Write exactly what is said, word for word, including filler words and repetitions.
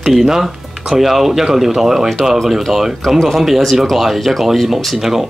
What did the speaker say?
電啦，佢有一個尿袋，我亦都有個尿袋。咁個分別咧，只不過係一個可以無線，一個。